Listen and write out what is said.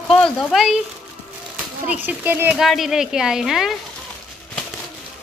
खोल दो भाई, परीक्षित के लिए गाड़ी लेके आए हैं।